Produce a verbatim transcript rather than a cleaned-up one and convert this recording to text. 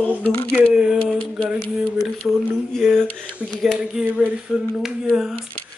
New Year's, we gotta get ready for New Year. We gotta get ready for New Year's.